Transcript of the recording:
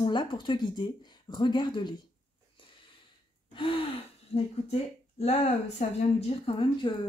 Sont là pour te guider, regarde-les. Ah, écoutez, là, ça vient nous dire quand même que